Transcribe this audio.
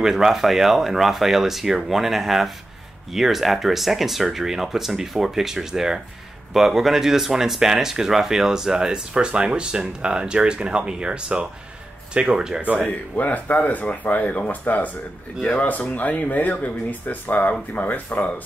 With Rafael, and Rafael is here 1.5 years after a second surgery, and I'll put some before pictures there. But we're going to do this one in Spanish because Rafael is it's his first language, and Jerry's going to help me here. So take over, Jerry. Go ahead. Sí, buenas tardes, Rafael. ¿Cómo estás? Llevas un año y medio que viniste la última vez para la